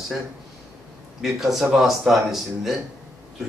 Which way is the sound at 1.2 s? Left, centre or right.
Centre.